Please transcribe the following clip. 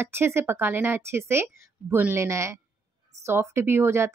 अच्छे से पका लेना है, अच्छे से भून लेना है। सॉफ्ट भी हो जाता।